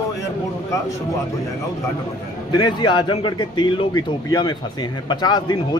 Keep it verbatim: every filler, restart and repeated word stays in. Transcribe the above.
Airport का शुरुआत हो जाएगा, उद्घाटन हो जाएगा। दिनेश जी, आजमगढ़ के तीन लोग इथोपिया में फंसे हैं, पचास दिन हो।